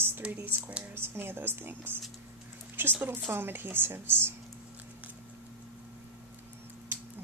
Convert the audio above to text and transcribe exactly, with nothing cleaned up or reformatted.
three D squares, any of those things. Just little foam adhesives.